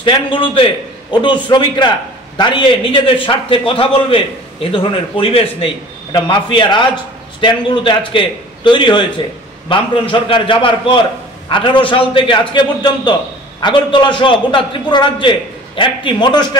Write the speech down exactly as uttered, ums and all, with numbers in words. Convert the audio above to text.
স্ট্যান্ডগুলোতে auto শ্রমিকরা দাঁড়িয়ে নিজেদের স্বার্থে কথা বলবে, এ ধরনের পরিবেশ নেই। একটা মাফিয়া রাজ স্ট্যান্ডগুলোতে আজকে তৈরি হয়েছে। বামফ্রন্ট সরকার যাবার পর আঠারো সাল থেকে আজকে পর্যন্ত আগরতলা সহ গোটা ত্রিপুরা রাজ্যে একটি মোটর স্ট্যান্ড।